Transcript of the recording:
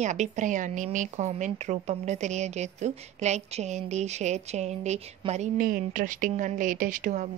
అభిప్రాయాన్ని మీ కామెంట్ రూపంలో తెలియజేస్తూ లైక్ చేయండి, షేర్ చేయండి. మరిన్ని interesting and latest.